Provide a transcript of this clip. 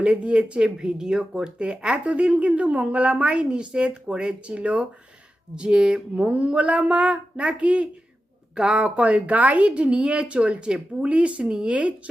বলে দিয়েছে ভিডিও করতে। এতদিন কিন্তু মঙ্গলামাই নিষেধ করেছিল যে মঙ্গলামা নাকি গাইড নিয়ে চলছে, পুলিশ নিয়ে।